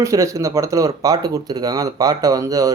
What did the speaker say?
சுரேஷ் இந்த படத்தில் ஒரு பாட்டு கொடுத்துருக்காங்க. அந்த பாட்டை வந்து அவர்